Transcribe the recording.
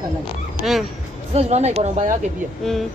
Sasa tunaona iko namba yake pia.